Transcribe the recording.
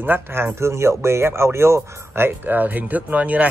Ngắt, hàng thương hiệu BF Audio. Đấy, hình thức nó như này.